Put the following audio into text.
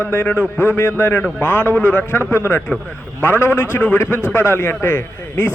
అందైనను భూమి అందైనను మానవులు రక్షణ పొందినట్లు మరణం నుంచి నువ్వు విడిపించబడాలి అంటే నీ.